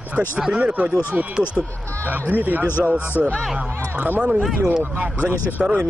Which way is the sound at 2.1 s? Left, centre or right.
Right.